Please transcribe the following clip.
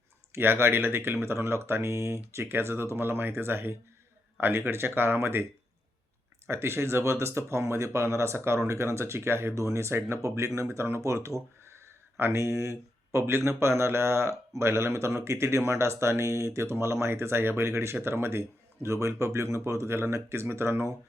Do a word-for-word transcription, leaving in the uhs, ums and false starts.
या गाडीला देखील मित्रांनो लागतं. आणि चिक्याचं तर तुम्हाला माहितीच आहे, अलीकडच्या काळामध्ये अतिशय जबरदस्त फॉर्ममध्ये पळणारा असा कारोंडीकरांचा चिक्या आहे. दोन्ही साईडनं पब्लिकनं मित्रांनो पळतो आणि पब्लिकनं पळणाऱ्या बैलाला मित्रांनो किती डिमांड असतं आणि ते तुम्हाला माहितीच आहे. या बैलगाडी क्षेत्रामध्ये जो बैल पब्लिकनं पळतो त्याला नक्कीच मित्रांनो.